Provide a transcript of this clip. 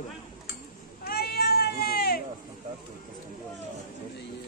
Ja sam tako kad sam bio mlad.